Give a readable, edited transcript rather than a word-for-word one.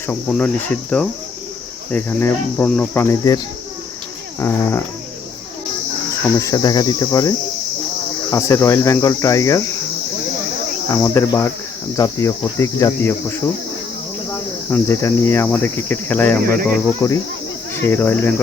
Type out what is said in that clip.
সম্পূর্ণ নিষিদ্ধ। এখানে বন্য প্রাণীদের সমস্যা দেখা দিতে পারে। আছে রয়্যাল বেঙ্গল টাইগার, আমাদের বাঘ, জাতীয় প্রতীক, জাতীয় পশু, যেটা নিয়ে আমাদের ক্রিকেট খেলায় আমরা গর্ব করি, সেই রয়্যাল বেঙ্গল।